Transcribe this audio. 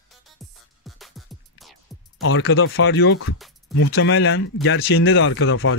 Arkada far yok. Muhtemelen gerçeğinde de arkada far